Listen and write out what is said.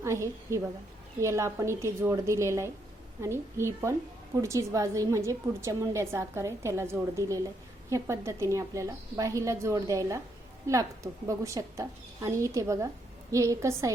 आहे. ही बघा, याला आपण इथे जोड दिलेला आहे आणि ही पण पुढचीच बाजू आहे, म्हणजे पुढच्या मुंड्याचा आकार आहे, त्याला जोड दिलेला आहे. ह्या पद्धतीने आपल्याला बाहीला जोड द्यायला लागतो, बघू शकता. आणि इथे बघा, हे एकच साईड.